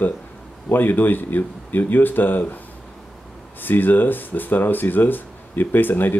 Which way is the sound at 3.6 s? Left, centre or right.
Left.